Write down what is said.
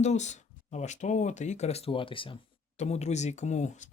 Windows, налаштовувати і користуватися. Тому, друзі, кому